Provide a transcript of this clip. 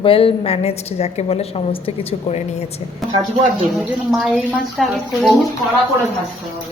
Well managed যাকে বলে, সমস্ত কিছু করে নিয়েছে। ভাজবো আর দেবো। ওই জন্য মা এই মাছটা আগে করে বহুত কড়া করে ভাজতে হবে।